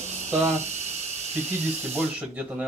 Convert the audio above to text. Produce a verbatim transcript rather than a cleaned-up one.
ста пятидесяти, больше где-то, наверное.